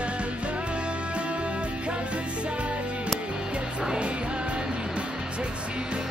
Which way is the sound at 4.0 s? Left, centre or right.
Right.